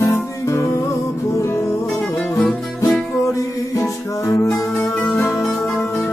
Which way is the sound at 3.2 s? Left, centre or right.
Left.